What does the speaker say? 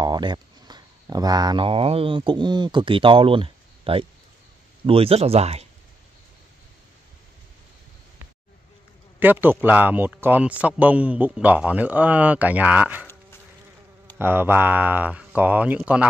Đẹp và nó cũng cực kỳ to luôn. Đấy, đuôi rất là dài. Tiếp tục là một con sóc bông bụng đỏ nữa cả nhà. Và có những con.